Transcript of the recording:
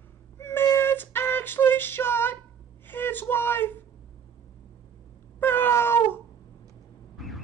Man's actually shot his wife. Bro.